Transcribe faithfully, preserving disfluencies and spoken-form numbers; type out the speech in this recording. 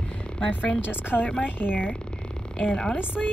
My friend just colored my hair, and honestly,